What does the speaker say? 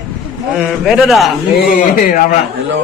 Bedo da. Ram Ram. Hello.